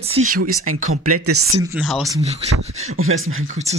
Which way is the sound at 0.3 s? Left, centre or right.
Right.